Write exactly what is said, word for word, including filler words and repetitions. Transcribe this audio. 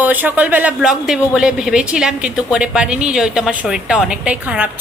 সকালবেলা ব্লগ দেবো বলে ভেবেছিলাম, কিন্তু করে পারিনি, যেহেতু আমার শরীরটা অনেকটাই খারাপ।